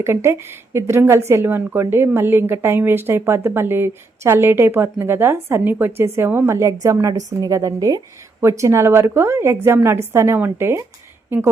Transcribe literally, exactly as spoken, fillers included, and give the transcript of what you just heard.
ఎందుకంటే ఇద్దరం కలిసి వెళ్ళామనుకోండి, మళ్ళీ ఇంకా టైం వేస్ట్ అయిపోద్ది, మళ్ళీ చాలా లేట్ అయిపోతుంది కదా. సన్నీకి వచ్చేసేమో మళ్ళీ ఎగ్జామ్ నడుస్తుంది కదండి, వచ్చే నెల వరకు ఎగ్జామ్ నడుస్తూనే ఉంటాయి. ఇంకా.